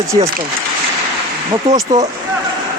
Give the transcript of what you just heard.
Тестов. Но то, что